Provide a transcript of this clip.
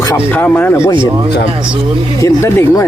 ขับพามาน่ะบ่เห็น ครับ เห็นแต่เด็กน้อย